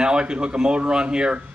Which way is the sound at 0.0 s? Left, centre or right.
Right.